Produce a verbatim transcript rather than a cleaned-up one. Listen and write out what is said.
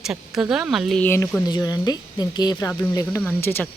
చక్కగా మళ్ళీ ఏనుకుంది చూడండి. దీనికి ఏ ప్రాబ్లం లేకుండా మంచిగా చక్కగా.